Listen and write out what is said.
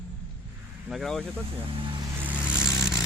Nagrało się to czy nie?